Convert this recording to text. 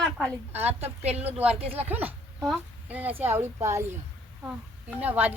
ખાલી. આ તો પેલું દ્વારકેશ લખ્યું ને. હા. એના નીચે આવડી પાલી. હા. એના.